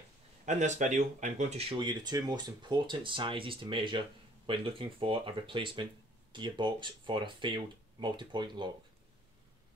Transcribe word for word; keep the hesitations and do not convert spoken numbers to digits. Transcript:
In this video I'm going to show you the two most important sizes to measure when looking for a replacement gearbox for a failed multi-point lock.